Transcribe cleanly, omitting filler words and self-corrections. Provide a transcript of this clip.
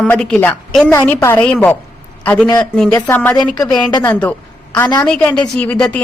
സമ്മതിക്കില്ല എന്ന് അനി പറയുമ്പോ, അതിന് നിന്റെ സമ്മതം എനിക്ക് വേണ്ട നന്ദു. അനാമിക എന്റെ ജീവിതത്തിൽ.